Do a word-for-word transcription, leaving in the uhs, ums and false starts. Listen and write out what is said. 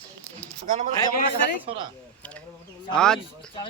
আজ।